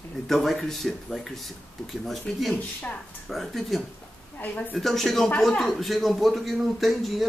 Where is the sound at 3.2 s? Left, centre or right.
Centre.